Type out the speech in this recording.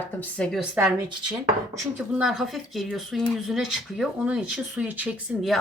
Size göstermek için. Çünkü bunlar hafif geliyor, suyun yüzüne çıkıyor. Onun için suyu çeksin diye.